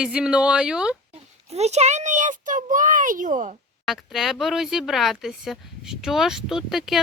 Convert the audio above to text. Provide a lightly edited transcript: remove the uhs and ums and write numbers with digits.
Зі мною? Звичайно, я з тобою. Так, треба розібратися, що ж тут таке.